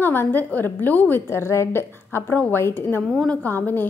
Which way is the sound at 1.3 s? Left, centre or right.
Left.